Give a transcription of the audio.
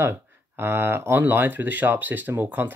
Online through the Sharp system or contact.